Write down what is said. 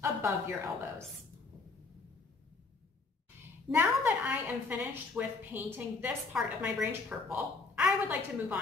above your elbows. Now that I am finished with painting this part of my branch purple, I would like to move on.